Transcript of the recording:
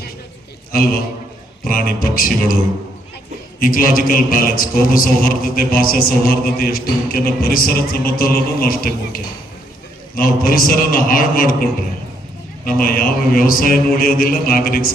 ಅಲ್ವಾ? ಪ್ರಾಣಿ ಪಕ್ಷಿಗಳು, ಇಕಲಾಜಿಕಲ್ ಬ್ಯಾಲೆನ್ಸ್, ಕೋಮು ಸೌಹಾರ್ದತೆ, ಭಾಷಾ ಸೌಹಾರ್ದತೆ ಎಷ್ಟು ಮುಖ್ಯನೋ ಪರಿಸರ ಸಮತೋಲನವೂ ಅಷ್ಟೇ ಮುಖ್ಯ. ನಾವು ಪರಿಸರನ ಹಾಳು ಮಾಡಿಕೊಂಡ್ರೆ ನಮ್ಮ ಯಾವ ವ್ಯವಸಾಯನೂ ಉಳಿಯೋದಿಲ್ಲ, ನಾಗರಿಕ.